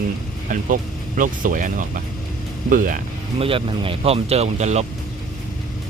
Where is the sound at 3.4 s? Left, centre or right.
Right.